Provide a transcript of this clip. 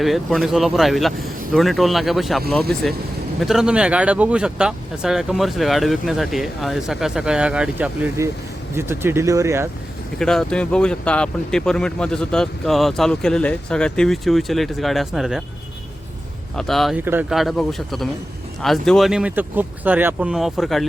Highway, Pune Solapur हायवेला लोणी toll नाक्यापाशी आपलं office आहे. मित्रांनो, तुम्ही या गाड्या बघू शकता. या सगळ्या कमर्शियल गाड्या विकण्यासाठी आहे. आणि सकाळ सकाळी ह्या गाडीची आपली जितची डिलिव्हरी आहे आज. इकडं तुम्ही बघू शकता, आपण ते परमिटमध्ये सुद्धा चालू केलेलं आहे. सगळ्या 23-24च्या लेटेस्ट गाड्या असणार आहेत त्या. आता इकडं गाड्या बघू शकता तुम्ही. आज दिवाळीनिमित्त खूप सारे आपण ऑफर काढली.